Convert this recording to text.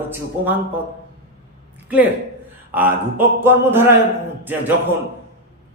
হচ্ছে উপমান পদ। ক্লিয়ার? আর রূপক কর্মধারায় যখন